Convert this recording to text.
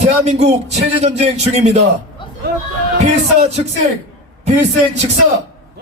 대한민국 체제전쟁 중입니다. 필사즉생, 필생즉사.